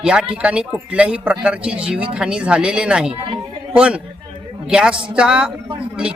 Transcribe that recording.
या ठिकाणी कुठल्याही प्रकारची जीवितहानी झालेली नाही, पण गॅसचा.